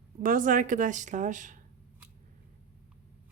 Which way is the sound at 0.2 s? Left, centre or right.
Right.